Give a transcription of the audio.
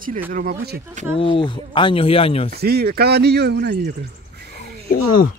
Chile, de los mapuches. Años y años. Sí, cada anillo es un año, yo creo.